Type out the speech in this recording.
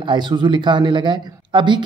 Isuzu लिखा आने लगा है। अभी।